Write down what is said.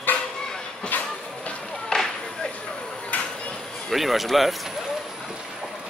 Ik weet niet waar ze blijft.